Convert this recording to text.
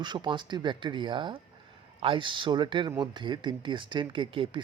205টি bacteria আইসোলেটের মধ্যে 3টি স্ট্রেনকে KP